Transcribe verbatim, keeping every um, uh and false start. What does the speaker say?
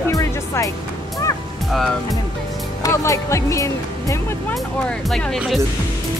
You were just like, ah. Um, and then, oh, like like me and him with one, or like no, it just.